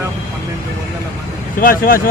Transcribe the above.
1200 మంది. శివ శివ శివ.